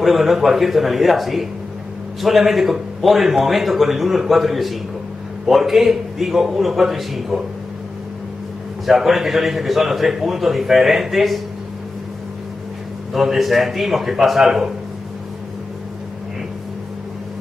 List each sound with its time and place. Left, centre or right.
0.0 s a man's voice: centre
8.8 s a man's voice: centre
13.1 s a man's voice: centre